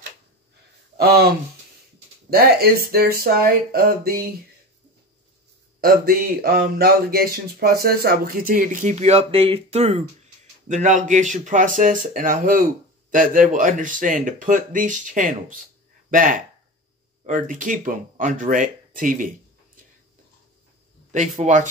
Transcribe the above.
That is their side of the nullifications process. I will continue to keep you updated through the nullification process, and I hope that they will understand to put these channels back, or to keep them on DirecTV. Thanks for watching.